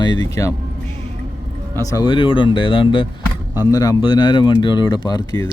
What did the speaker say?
ആയിരിക്കാം. ആ സൗകര്യം ഇവിടെ ഉണ്ട്. ഏതാണ്ട് അന്നൊരു 50,000 വണ്ടികൾ ഇവിടെ പാർക്ക് ചെയ്തു.